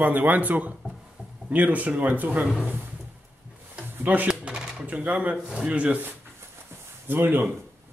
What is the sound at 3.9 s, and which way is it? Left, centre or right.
Speech, right.